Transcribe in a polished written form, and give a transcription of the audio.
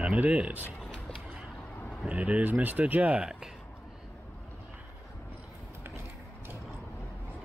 And it is. It is Mr. Jack.